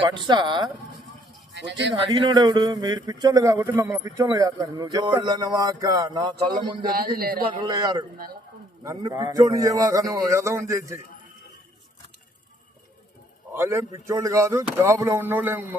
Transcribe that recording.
But sir, వచ్చి అడిగినోడెవడు? మీరు పిచ్చోళ్ళు కాబట్టి మమ్మల్ని పిచ్చోళ్ళు చేస్తున్నారు. నువ్వు చెప్తా. పిచ్చోళ్ళనవాక నా కళ్ళ ముందు ఎదిగి ఇన్స్పెక్టర్లు అయ్యారు. నన్ను పిచ్చోడిని చేయవాక నువ్వు ఎదవం చేసి. వాళ్ళేం పిచ్చోళ్ళు కాదు, జాబులో ఉన్నోళ్ళేం.